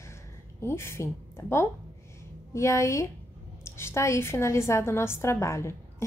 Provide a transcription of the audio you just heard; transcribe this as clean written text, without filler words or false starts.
Enfim, tá bom? E aí, está aí finalizado o nosso trabalho.